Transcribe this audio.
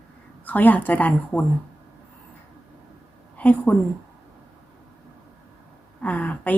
เขาอยากจะดันคุณ ให้คุณไป